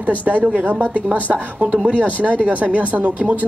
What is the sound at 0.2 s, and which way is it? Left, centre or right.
Speech, right.